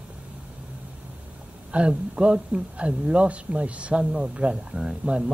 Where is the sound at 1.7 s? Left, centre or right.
Right.